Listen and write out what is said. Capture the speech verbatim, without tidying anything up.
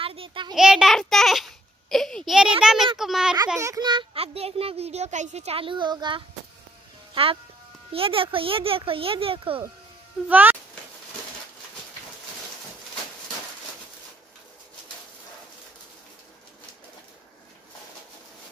मार देता है। ये डरता है, ये रिदम इसको मारता है। देखना, अब देखना वीडियो कैसे चालू होगा। आप ये देखो, ये देखो, ये देखो, वाह।